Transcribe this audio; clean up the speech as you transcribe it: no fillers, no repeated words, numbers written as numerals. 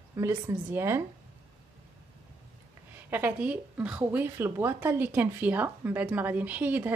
ملس مزيان. غادي نخويه في البواطه اللي كان فيها. من بعد ما غادي نحيد.